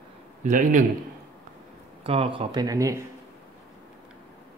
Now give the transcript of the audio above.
เหลืออีกหนึ่ง ก็ขอเป็นอันนี้